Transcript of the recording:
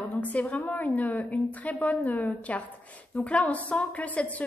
Donc c'est vraiment une très bonne carte. Donc là, on sent que cette